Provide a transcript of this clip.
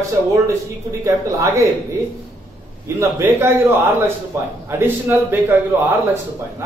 Lakh old equity capital ಹಾಗೆ ಇರಲಿ. ಇನ್ನ ಬೇಕಾಗಿರೋ 6 ಲಕ್ಷ ರೂಪಾಯಿ, ಅಡಿಷನಲ್ ಬೇಕಾಗಿರೋ 6 ಲಕ್ಷ ರೂಪಾಯಿನ.